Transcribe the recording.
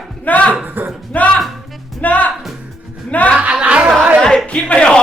นะนะนะนะ อะไร คิดไม่ออก